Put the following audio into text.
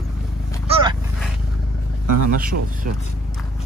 Ага, нашел, все.